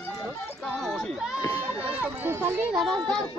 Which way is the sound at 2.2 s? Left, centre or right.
Right.